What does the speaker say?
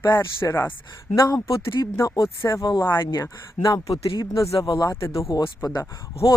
Перший раз. Нам потрібно оце волання, нам потрібно заволати до Господа.